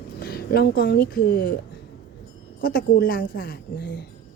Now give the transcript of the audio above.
ลองกองนี่คือ ก็ตระกูลลางสาดนะฮะ